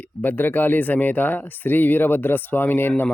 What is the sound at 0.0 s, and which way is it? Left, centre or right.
Speech, left.